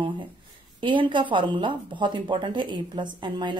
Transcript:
है। A n का formula बहुत इंपॉर्टेंट है, a plus n minus।